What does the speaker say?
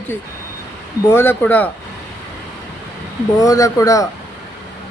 బోధకుడా, బోధకుడా.